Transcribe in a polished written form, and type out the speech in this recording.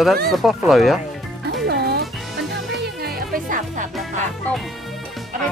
That's the buffalo, yeah? เอ้าเหรอ มันทำได้ยังไง เอาไปสับสับแล้วค่ะต้ม